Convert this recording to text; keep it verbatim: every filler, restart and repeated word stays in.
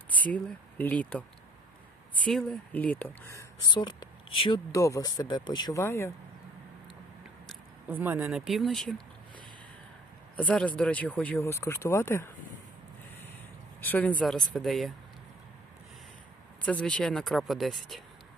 Ціле літо. Ціле літо. Сорт чудово себе почуває. В мене на півночі. Зараз, до речі, хочу його скуштувати. Що він зараз видає? Це, звичайно, крапа десять.